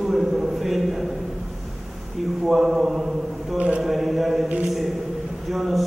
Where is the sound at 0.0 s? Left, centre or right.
Centre.